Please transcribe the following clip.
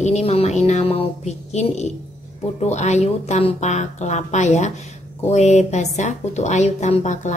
Ini Mama Ina mau bikin putu ayu tanpa kelapa ya. Kue basah putu ayu tanpa kelapa.